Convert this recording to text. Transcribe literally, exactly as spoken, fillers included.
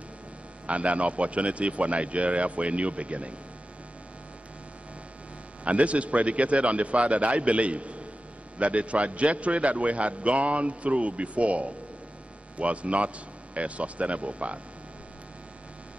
And an opportunity for Nigeria for a new beginning. And this is predicated on the fact that I believe that the trajectory that we had gone through before was not a sustainable path.